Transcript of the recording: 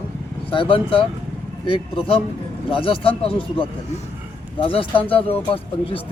साहेबांचा एक प्रथम राजस्थानपासून सुरुवात झाली. राजस्थानचा जवळपास 25.